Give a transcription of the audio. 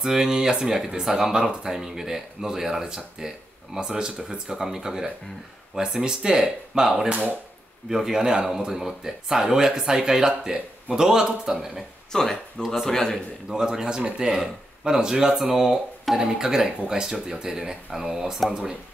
通に休み明けてさあ頑張ろうってタイミングで喉やられちゃって、まあそれをちょっと2日間3日ぐらいお休みして、まあ俺も病気がね、元に戻って、さあようやく再開だって、もう動画撮ってたんだよね。そうね、動画撮り始めて。動画撮り始めて、まあでも10月の大体3日ぐらいに公開しようって予定でね、その通り。